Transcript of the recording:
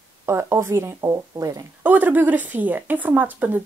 ouvirem ou lerem. A outra biografia, em formato banda de